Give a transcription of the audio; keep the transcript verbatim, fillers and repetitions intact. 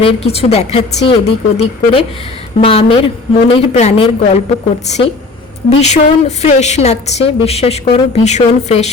কিছু দেখাচ্ছি, এদিক ওদিক করে মামের মনের প্রাণের গল্প করছি। ভীষণ ফ্রেশ লাগছে, বিশ্বাস করো, ভীষণ ফ্রেশ।